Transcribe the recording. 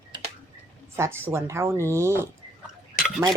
สัดส่วนเท่านี้ ไม่